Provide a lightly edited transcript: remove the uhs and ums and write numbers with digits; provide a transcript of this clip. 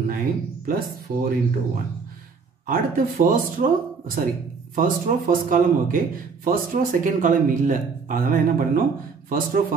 9 plus 4 into 1. அடுத்து first row first column okay, first row second column இல்லை. அதனால் என்ன பண்ணணும்? First row.